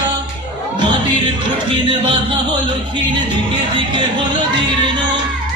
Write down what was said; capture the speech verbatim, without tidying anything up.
মাটির কঠিন বাধা হলো ক্ষীণ, দিকে দিকে হলো দীর্ণ।